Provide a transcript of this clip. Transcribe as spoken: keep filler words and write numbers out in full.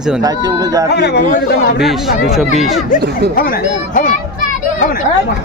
বিশ, দুশো বিশ।